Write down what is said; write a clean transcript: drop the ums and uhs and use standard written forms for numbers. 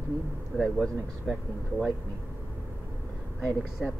Me that I wasn't expecting to like me. I had accepted.